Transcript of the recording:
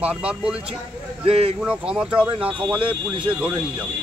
বারবার বলেছি যে এগুলো কমাতে হবে, না কমালে পুলিশে ধরে নিয়ে যাবে।